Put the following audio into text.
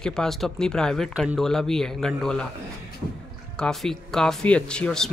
के पास तो अपनी प्राइवेट गंडोला भी है, गंडोला काफ़ी काफ़ी अच्छी और।